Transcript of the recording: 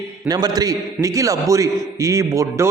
Number 3 Nikhil Abburi. ఈ బొడ్డోడు.